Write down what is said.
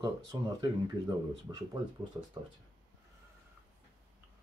Сонную артерию не передавливайте. Большой палец просто отставьте.